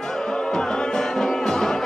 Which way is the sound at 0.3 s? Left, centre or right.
Left.